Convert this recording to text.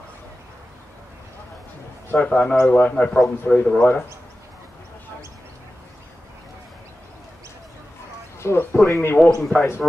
So far, no problems for either rider. Sort of putting the walking pace